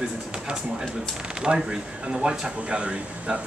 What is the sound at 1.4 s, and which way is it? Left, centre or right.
Speech, centre.